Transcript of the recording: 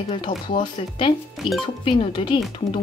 액을 더 부었을 때 이 속비누들이 동동